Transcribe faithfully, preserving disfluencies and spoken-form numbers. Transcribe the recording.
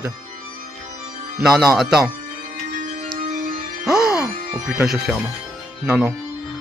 Non, non, attends. Oh, oh putain, je ferme. Non, non.